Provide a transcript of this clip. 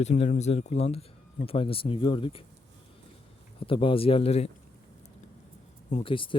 Üretimlerimizde de kullandık. Bunun faydasını gördük. Hatta bazı yerleri humic.